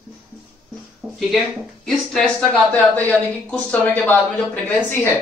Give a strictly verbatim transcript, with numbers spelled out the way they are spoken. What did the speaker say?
ठीक है। इस स्ट्रेस तक आते आते यानी कि कुछ समय के बाद में जो प्रेगनेंसी है।